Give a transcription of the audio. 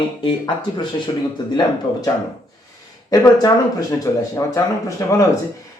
এই 8টি প্রশ্নের সঠিক উত্তর দিলে আমি পাবো 4 নং। এরপরে 4 নং প্রশ্নে চলে আসি। আমার 4 নং প্রশ্নে বলা হয়েছে,